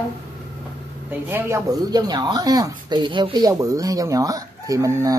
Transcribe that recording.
Tùy theo dao bự dao nhỏ ha, tùy theo cái dao bự hay dao nhỏ thì mình.